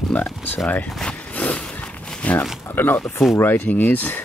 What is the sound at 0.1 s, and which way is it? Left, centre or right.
Speech, left.